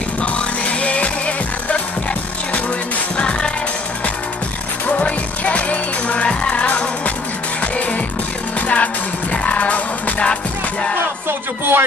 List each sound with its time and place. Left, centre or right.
0.2 s music: left
3.2 s music: left
4.8 s music: left
11.2 s speech: right